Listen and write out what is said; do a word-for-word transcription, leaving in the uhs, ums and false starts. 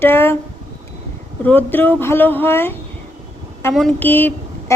এটা রৌদ্রেও ভালো হয়, এমনকি।